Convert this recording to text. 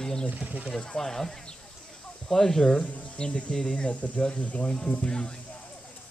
In this particular class. Pleasure indicating that the judge is going to be.